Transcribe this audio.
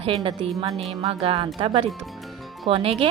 ಹೆಂಡತಿ, ಮನೆ, ಮಗ ಅಂತ ಬರೀತು. ಕೊನೆಗೆ.